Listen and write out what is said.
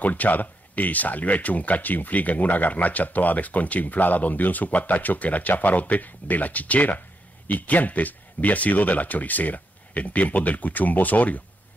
Colchada y salió hecho un cachinflín en una garnacha toda desconchinflada donde un sucuatacho que era chafarote de la chichera y que antes había sido de la choricera, en tiempos del Cuchumbo Osorio.